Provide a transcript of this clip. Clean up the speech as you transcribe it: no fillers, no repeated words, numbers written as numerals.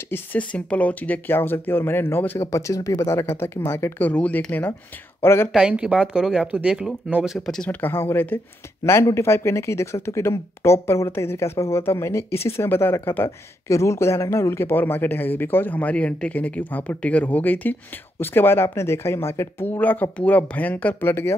इससे सिंपल और चीज़ें क्या हो सकती है। और मैंने 9:25 पे बता रखा था कि मार्केट का रूल देख लेना, और अगर टाइम की बात करोगे आप तो देख लो 9:25 कहाँ हो रहे थे। 9:25 कहने की देख सकते हो कि एकदम टॉप पर हो रहा था, इधर के आसपास हो रहा था। मैंने इसी समय बता रखा था कि रूल को ध्यान रखना, रूल के पावर मार्केट दिखाई, because हमारी एंट्री कहने की वहाँ पर ट्रिगर हो गई थी। उसके बाद आपने देखा ये मार्केट पूरा का पूरा भयंकर पलट गया।